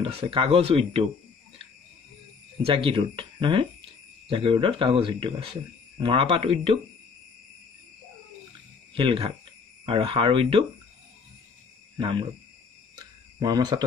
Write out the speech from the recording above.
আছে। কাগজ উদ্যোগ জাগিৰোড, নহয়? জাগিৰোডত কাগজ উদ্যোগ আছে। মৰাপাট উদ্যোগ শিলঘাট আৰু সাৰ উদ্যোগ নামৰূপ। মৰমৰ ছাত্ৰ।